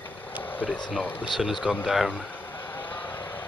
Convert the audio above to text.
But it's not, the sun has gone down.